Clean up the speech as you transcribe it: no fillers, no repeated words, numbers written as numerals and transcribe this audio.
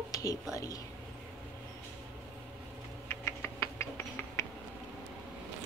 Okay, buddy.